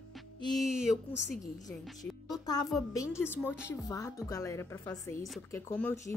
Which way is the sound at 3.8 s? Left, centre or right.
Centre.